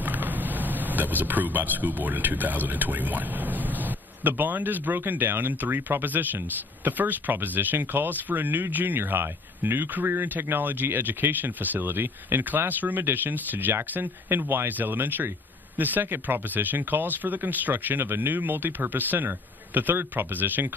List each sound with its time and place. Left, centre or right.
0.0 s speech: right